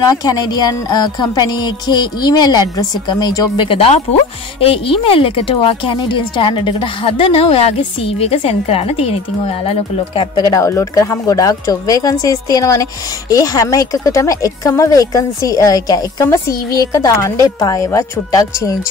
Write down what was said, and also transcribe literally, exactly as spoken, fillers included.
Canadian company එකේ email address එක, මේ ජොබ් එක දාපු ඒ ඊමේල් එකට ඔයා කැනඩියන් ස්ටෑන්ඩඩ් එකට හදන ඔයාගේ C V එක සෙන්ඩ් කරන්න තියෙන. ඉතින් ඔයාලා ලොකු ලොකු ඇප් එක ඩවුන්ලෝඩ් කරාම ගොඩාක් ජොබ් වේකන්සිස් තියෙනවානේ. ඒ හැම එකකටම එකම වේකන්සි, ඒ කියන්නේ එකම C V එක දාන්න එපා. ඒවා චුට්ටක් චේන්ජ්.